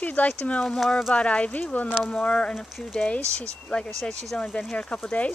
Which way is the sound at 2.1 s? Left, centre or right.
Left.